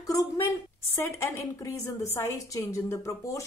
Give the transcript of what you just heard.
Krugman said an increase in the size, change in the proportion.